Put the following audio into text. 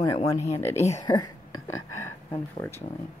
It one-handed either, unfortunately.